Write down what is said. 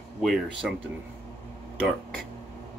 Wear something dark.